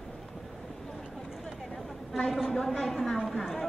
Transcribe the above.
นายทรงยศไกรพเนาค่ะ